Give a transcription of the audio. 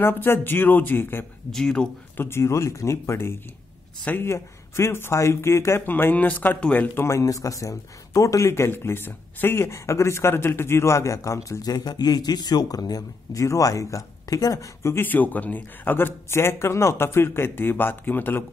बचा 0 जे कैप 0, तो 0 लिखनी पड़ेगी, सही है। फिर 5 के कैप माइनस का 12 तो माइनस का 7, टोटली कैलकुलेशन, सही है। अगर इसका रिजल्ट 0 आ गया काम चल जाएगा, यही चीज शो करनी है हमें, 0 आएगा, ठीक है ना, क्योंकि शो करनी है। अगर चेक करना होता फिर कहते हैं बात की, मतलब।